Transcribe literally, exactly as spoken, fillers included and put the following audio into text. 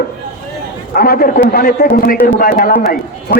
আমাদের কোম্পানিতে শ্রমিকের মোবাইল অ্যালাউ নাই।